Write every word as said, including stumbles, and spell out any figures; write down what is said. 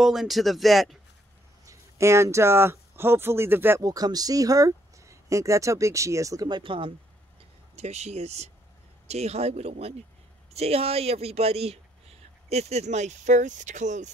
Into the vet, and uh, hopefully the vet will come see her. And that's how big she is. Look at my palm. There she is. Say hi, little one. Say hi, everybody. This is my first close.